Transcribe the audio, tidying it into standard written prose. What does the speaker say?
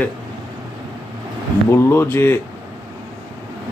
বলল যে।